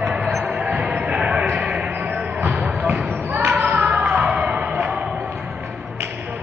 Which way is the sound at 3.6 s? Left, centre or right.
Right.